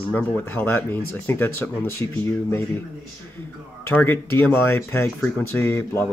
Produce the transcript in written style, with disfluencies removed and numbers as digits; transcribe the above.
Remember what the hell that means. I think that's something on the CPU, maybe. Target DMI peg frequency, blah, blah,